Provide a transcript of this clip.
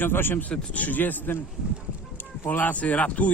1830 Polacy ratują.